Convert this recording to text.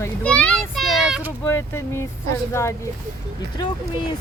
І двомісне зробити місце ззаді, і трьохмісне.